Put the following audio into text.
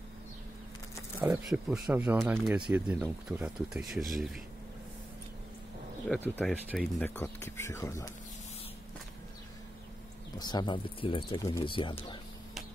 Ale przypuszczam, że ona nie jest jedyną, która tutaj się żywi. Że tutaj jeszcze inne kotki przychodzą. Bo sama by tyle tego nie zjadła.